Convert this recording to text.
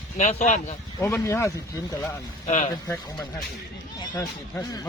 แนวซ้อนครับ โอ้ มันมี 50 ชิ้นแต่ละอัน เออ เป็นแพ็คของมัน 50 50 50